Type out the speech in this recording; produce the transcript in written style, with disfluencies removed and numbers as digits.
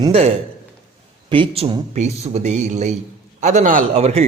எந்த பேச்சும் பேசுவதே இல்லை. அதனால் அவர்கள்.